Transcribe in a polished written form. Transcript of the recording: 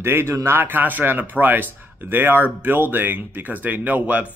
They do not concentrate on the price. They are building because they know Web.